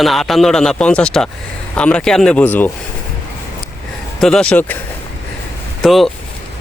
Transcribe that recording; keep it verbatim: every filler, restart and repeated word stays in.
না আটান্নটা না পঞ্চাশটা, আমরা কেমনে বুঝবো? তো দর্শক, তো।